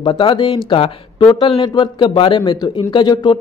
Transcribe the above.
बता दें इनका total net worth के बारे में तो इनका जो टोटल